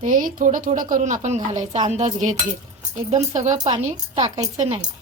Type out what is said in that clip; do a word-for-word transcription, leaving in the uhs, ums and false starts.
हे थोडं थोडं करून आपण घालायचं, अंदाज घेत घेत, एकदम सगळं पाणी टाकायचं नाही.